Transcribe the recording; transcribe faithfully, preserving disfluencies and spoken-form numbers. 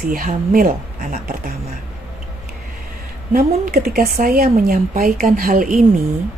Hamil anak pertama. Namun ketika saya menyampaikan hal ini,